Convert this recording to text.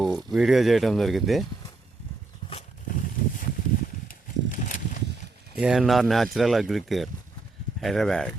Video చేయడం జరిగింది. ANR natural Agricare, Hyderabad.